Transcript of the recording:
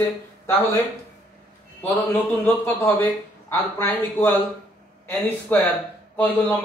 তাহলে নতুন রোধ কত হবে? R prime equal N square, কয় গুণ লম্বা?